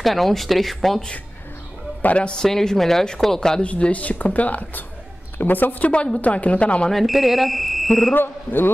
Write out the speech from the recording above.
Buscarão os 3 pontos para serem os melhores colocados deste campeonato. Emoção Futebol de Botão aqui no canal Manoel Pereira.